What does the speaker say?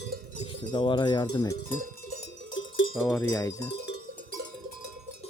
İşte davara yardım etti. Davarı yaydı.